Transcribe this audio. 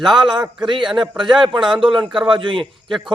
લાલ આંખ કરી અને પ્રજાએ પણ આંદોલન કરવા જોઈએ કે.